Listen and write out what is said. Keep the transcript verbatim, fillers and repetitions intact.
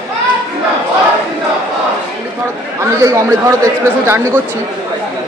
আমি যেই অমৃত ভারত এক্সপ্রেসে জার্নি করছি।